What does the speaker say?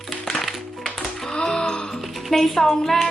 ในซองแรก